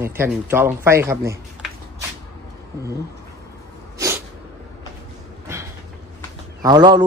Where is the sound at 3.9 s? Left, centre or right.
Centre.